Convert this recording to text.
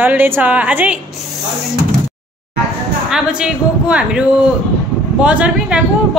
डल्ले छ अझै। अब चाहिँ गएको हामीहरू बजार पनि गएको।